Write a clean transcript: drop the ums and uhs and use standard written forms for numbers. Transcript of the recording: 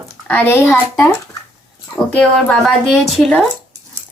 আর এই হারটা ওকে ওর বাবা দিয়েছিল।